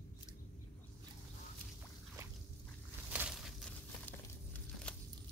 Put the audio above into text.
(no speech)